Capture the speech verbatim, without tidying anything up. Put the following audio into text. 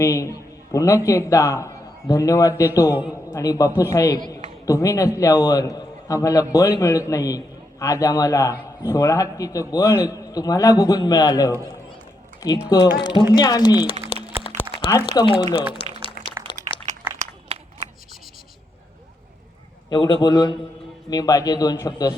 मी पुन्हा एकदा धन्यवाद देतो. आणि बापूसाहेब, तुम्ही नसल्यावर आम्हाला बळ मिळत नाही. आज आम्हाला सोळा हत्तीचं बळ तुम्हाला बघून मिळालं. इतकं पुण्य आम्ही आज कमवलं. एवढं बोलून मी माझे दोन शब्द.